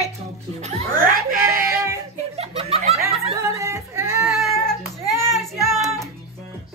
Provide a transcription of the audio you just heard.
Ready! Let's do this. Cheers, y'all.